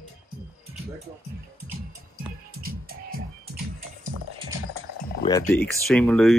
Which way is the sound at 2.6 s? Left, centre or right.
Right.